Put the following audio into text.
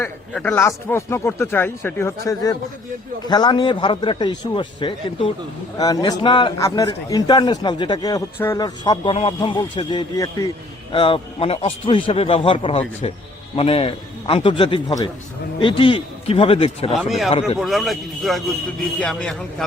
একটা লাস্ট প্রশ্ন করতে চাই, সেটি হচ্ছে যে খেলা নিয়ে ভারতের একটা ইস্যু আসছে, কিন্তু ন্যাশনাল আপনার ইন্টারন্যাশনাল যেটাকে হচ্ছে হলো সব গণমাধ্যম বলছে যে এটি একটি মানে অস্ত্র হিসেবে ব্যবহার করা হচ্ছে মানে আন্তর্জাতিকভাবে, এটি কিভাবে দেখছেন আসলে আমি আপনার ভারতের? বললাম না, কিছু আগে উত্তর দিয়েছি, আমি এখন।